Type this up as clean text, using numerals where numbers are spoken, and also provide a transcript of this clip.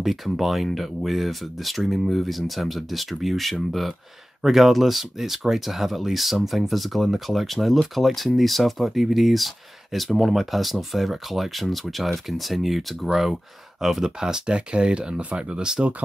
Be combined with the streaming movies in terms of distribution, but regardless, it's great to have at least something physical in the collection. I love collecting these South Park DVDs. It's been one of my personal favorite collections, which I have continued to grow over the past decade, and the fact that there's still